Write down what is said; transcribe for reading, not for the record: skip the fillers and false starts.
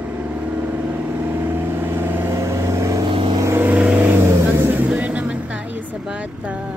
Magsundo na naman tayo sa bata.